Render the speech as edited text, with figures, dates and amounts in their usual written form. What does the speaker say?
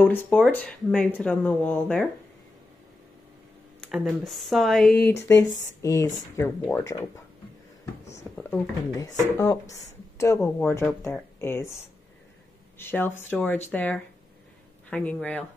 Noticeboard mounted on the wall there. And then beside this is your wardrobe. So we'll open this up. Double wardrobe, there is shelf storage there, hanging rail.